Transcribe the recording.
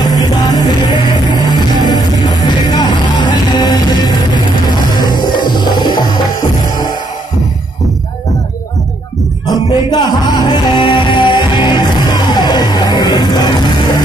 हमने कहा है।